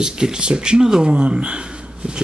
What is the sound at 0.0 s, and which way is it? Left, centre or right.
Speech, centre.